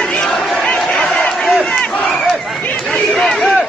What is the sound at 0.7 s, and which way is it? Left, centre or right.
Crowd, left.